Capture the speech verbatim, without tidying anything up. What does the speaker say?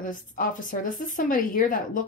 This officer, this is somebody here that looks